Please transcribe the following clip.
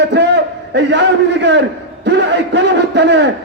এই আওয়ামী লীগের জুলাই গণঅভ্যুত্থানে।